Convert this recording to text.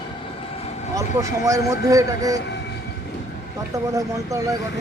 অল্প সময়ের মধ্যে এটাকে তত্ত্বাবধায়ক মন্ত্রণালয় গঠন।